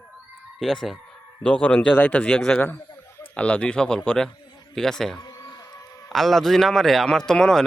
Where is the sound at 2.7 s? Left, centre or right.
Left.